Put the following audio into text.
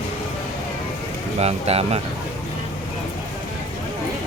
บางตามาก